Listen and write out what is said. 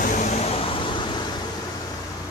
(no speech)